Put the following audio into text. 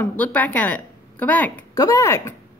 Look back at it. Go back. Go back.